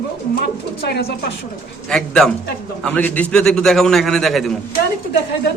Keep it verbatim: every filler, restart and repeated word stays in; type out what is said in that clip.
মাত্র চার হাজার পাঁচশো টাকা। একদম। একদম। আমরা কি ডিসপ্লেতে একটু দেখাবো না এখানে দেখাই দেবো? দেন, একটু দেখাই দেন।